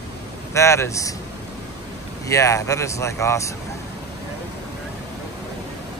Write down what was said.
That is, yeah, that is like awesome.